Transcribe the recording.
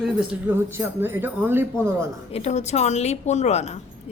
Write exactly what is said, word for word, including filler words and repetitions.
ব্রেসলেটগুলো হচ্ছে আপনার এটা অনলি পনেরো আনা। এটা হচ্ছে অনলি পনেরো আনা।